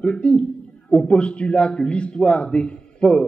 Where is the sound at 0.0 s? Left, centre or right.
Left.